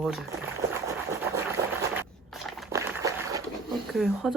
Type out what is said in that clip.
넣어줄게요. 이렇게 화장.